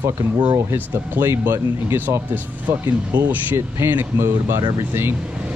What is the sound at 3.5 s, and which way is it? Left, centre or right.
Speech, right.